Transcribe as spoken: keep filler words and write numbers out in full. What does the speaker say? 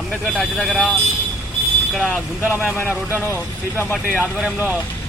Ambedkar statue దగ్గర ఇక్కడ గుంతలమయమైన రోడ్లను సిపిఎం పార్టీ ఆధ్వర్యంలో.